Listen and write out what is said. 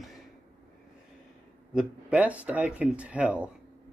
The best I can tell,